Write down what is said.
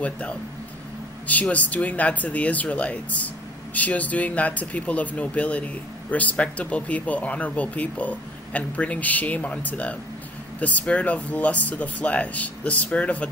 With them. She was doing that to the Israelites. She was doing that to people of nobility, respectable people, honorable people, and bringing shame onto them. The spirit of lust of the flesh, the spirit of